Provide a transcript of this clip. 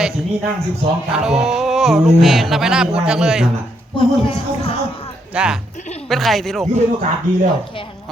สิมีนั่ง12 ฮัลโหล ตาบอด ลูกเพลงทำไมหน้าบูดจังเลย นั่นล่ะ เฮ้ยเฮ้ยผู้สาวผู้สาว จ้าเป็นใครสิลูก ถือเป็นโอกาสดีแล้ว แขน